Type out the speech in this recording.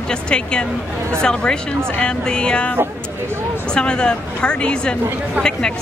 Just take in the celebrations and the some of the parties and picnics.